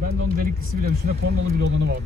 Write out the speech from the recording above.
Ben de onun deliklisi bile üstüne kornalı bile olanı vardı.